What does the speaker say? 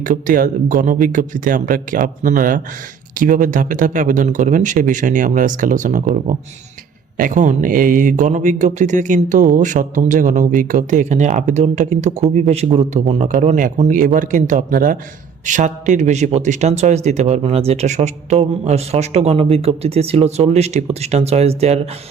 গণবিজ্ঞপ্তিতে আপনারা কিভাবে ধাপে ধাপে আবেদন করবেন সে বিষয় নিয়ে আমরা আজকে আলোচনা করব। এখন এই গণবিজ্ঞপ্তিতে কিন্তু সপ্তম যে গণবিজ্ঞপ্তি, এখানে আবেদনটা কিন্তু খুবই বেশি গুরুত্বপূর্ণ, কারণ এখন এবার কিন্তু আপনারা 7টির বেশি প্রতিষ্ঠান চয়েস দিতে পারবেন না, যেটা ষষ্ঠ গণবিজ্ঞপ্তিতে ছিল 40টি প্রতিষ্ঠান চয়েস দেওয়ার।